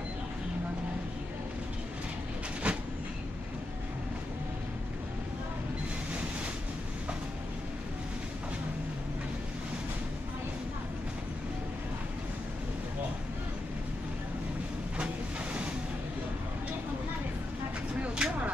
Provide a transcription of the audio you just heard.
没有电了。